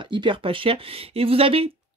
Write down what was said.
Hyper pas cher. Et vous avez